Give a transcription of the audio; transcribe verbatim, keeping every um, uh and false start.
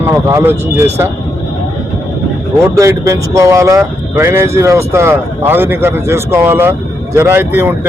ఒక ఆలోచన చేశా. రోడ్డు హైట్ పెంచుకోవాలా, డ్రైనేజీ వ్యవస్థ ఆధునీకరణ చేసుకోవాలా, జిరాయితీ ఉంటే.